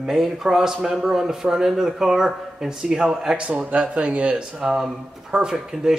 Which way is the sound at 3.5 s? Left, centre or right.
Right.